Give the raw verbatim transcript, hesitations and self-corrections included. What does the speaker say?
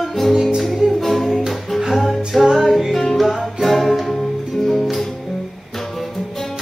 อีกทีได้ไหม หากเธอยังรักกัน